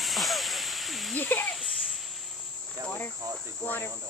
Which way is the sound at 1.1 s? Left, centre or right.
Left.